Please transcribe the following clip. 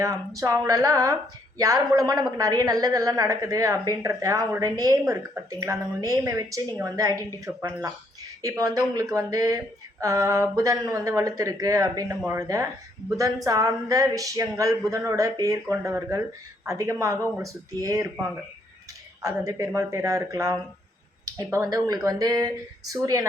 So அவங்களெல்லாம் யார் மூலமாக நமக்கு நிறைய நல்லதெல்லாம் நடக்குது அப்படின்றத அவங்களோட நேம் இருக்குது பார்த்தீங்களா, அந்த நேமை வச்சு நீங்கள் வந்து ஐடென்டிஃபை பண்ணலாம். இப்போ வந்து உங்களுக்கு வந்து புதன் வந்து வலுத்திருக்கு அப்படின்னும் பொழுது புதன் சார்ந்த விஷயங்கள், புதனோட பேர் கொண்டவர்கள் அதிகமாக உங்களை சுற்றியே இருப்பாங்க. அது வந்து பெருமாள் பேராக இருக்கலாம். இப்போ வந்து உங்களுக்கு வந்து சூரியன்.